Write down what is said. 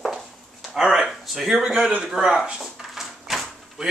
Alright, so here we go to the garage. We